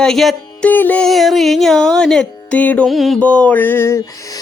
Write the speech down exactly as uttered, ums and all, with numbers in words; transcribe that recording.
ത്തിലേറി ഞാനെത്തിടുമ്പോൾ.